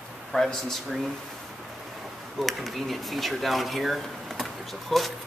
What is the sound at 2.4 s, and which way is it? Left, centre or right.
Speech, centre.